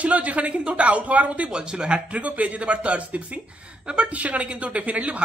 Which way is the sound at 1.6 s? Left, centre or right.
Right.